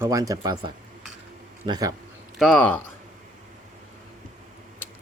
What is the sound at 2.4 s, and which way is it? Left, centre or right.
Speech, centre.